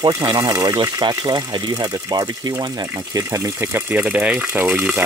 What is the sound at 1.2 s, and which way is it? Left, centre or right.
Speech, right.